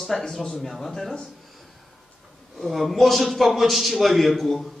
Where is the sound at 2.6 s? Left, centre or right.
Centre.